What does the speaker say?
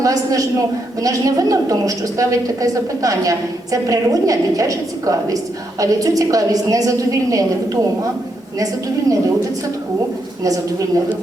Власне ж, ну, вона ж не винна в тому, що ставить таке запитання. Це природня дитяча цікавість. Але цю цікавість не задовільнили вдома, не задовільнили у дитсадку, не задовільнили в